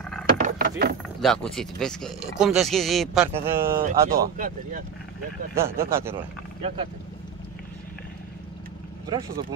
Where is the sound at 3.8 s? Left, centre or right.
Right.